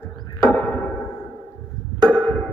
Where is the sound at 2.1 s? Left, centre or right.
Centre.